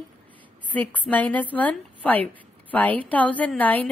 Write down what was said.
6 minus 1 5, 59.